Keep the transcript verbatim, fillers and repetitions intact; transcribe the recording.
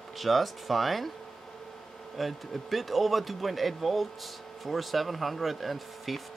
Just fine. At a bit over two point eight volts for seven hundred fifty.